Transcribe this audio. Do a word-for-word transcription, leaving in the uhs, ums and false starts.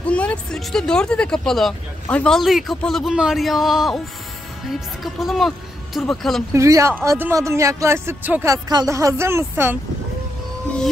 Bunlar hepsi üçte dörde de kapalı. Ay vallahi kapalı bunlar ya. Of, hepsi kapalı mı? Dur bakalım. Rüya, adım adım yaklaştık. Çok az kaldı. Hazır mısın?